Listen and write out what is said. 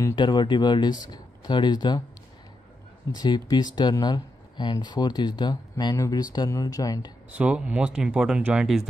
Intervertebral disc, third is the xiphisternal, and fourth is the manubriosternal joint. So most important joint is